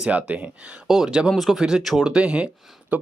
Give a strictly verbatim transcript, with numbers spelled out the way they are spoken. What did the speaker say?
से आते हैं। और जब हम उसको फिर से छोड़ते हैं तो।